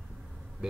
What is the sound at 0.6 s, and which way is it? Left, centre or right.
Speech, centre.